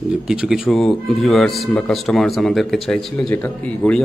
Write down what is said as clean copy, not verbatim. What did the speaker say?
কিছু কিছু ভিউয়ার্স বা কাস্টমার্স আমাদেরকে চাইছিল যেটা কি গড়িয়া।